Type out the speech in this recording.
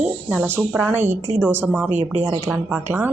நல்லா சூப்பரான இட்லி தோசை மாவு எப்படி அரைக்கலான்னு பார்க்கலாம்.